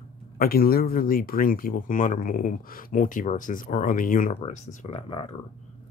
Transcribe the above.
I can literally bring people from other multiverses or other universes for that matter.